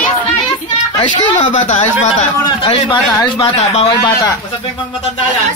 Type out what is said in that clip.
Ayos kayo mga bata, ayos bata. Ayos bata, ayos bata, bawal bata. Masabing mga matanda yan.